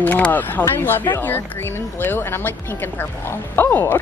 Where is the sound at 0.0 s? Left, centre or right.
Left.